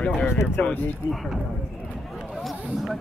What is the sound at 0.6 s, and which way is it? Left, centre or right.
Speech, left.